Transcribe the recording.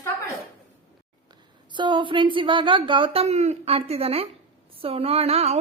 So friends, ಇವಾಗ Gautam ಆಡ್ತಿದ್ದಾನೆ. So ನೋಡೋಣ.